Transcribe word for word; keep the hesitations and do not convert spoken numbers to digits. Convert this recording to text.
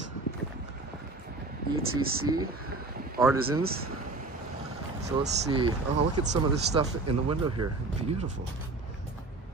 E T C Artisans. So let's see. Oh, look at some of this stuff in the window here. Beautiful.